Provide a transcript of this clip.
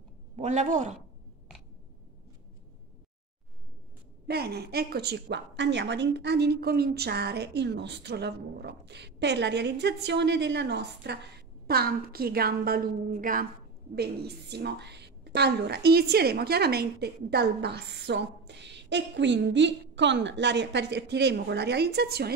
Buon lavoro! Bene, eccoci qua. Andiamo ad incominciare il nostro lavoro per la realizzazione della nostra pumpkin gamba lunga. Benissimo. Allora, inizieremo chiaramente dal basso e quindi partiremo con la realizzazione.